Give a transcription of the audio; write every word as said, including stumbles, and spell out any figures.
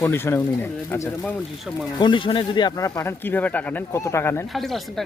কন্ডিশনে উনি নেন। আচ্ছা, ময়মনসিংহ, সব ময়মনসিংহ। কন্ডিশনে যদি আপনারা পাঠান, কিভাবে টাকা নেন, কত টাকা নেন? Thirty percent.